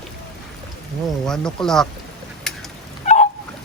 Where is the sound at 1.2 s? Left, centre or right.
Centre.